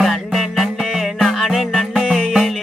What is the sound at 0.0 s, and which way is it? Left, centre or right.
Music, centre.